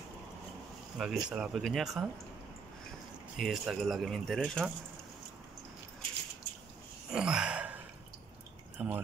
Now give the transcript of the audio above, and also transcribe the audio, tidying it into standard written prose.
Aquí está la pequeñaja. Y esta que es la que me interesa. Damos.